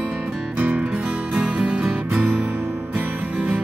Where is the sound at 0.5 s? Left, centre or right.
Right.